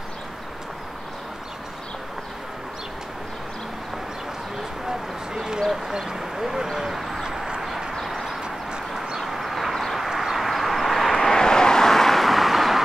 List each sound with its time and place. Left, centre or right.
4.8 s a sound: right
5.7 s speech: centre
7.9 s vehicle: centre
11.1 s vehicle: centre